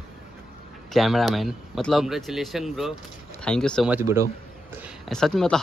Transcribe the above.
Cameraman, मतलब Congratulation bro. Thank you so much bro. सच में मतलब।